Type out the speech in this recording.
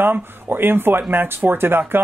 or info@maxforte.com.